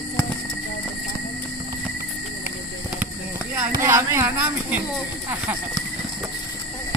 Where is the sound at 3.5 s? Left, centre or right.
Centre.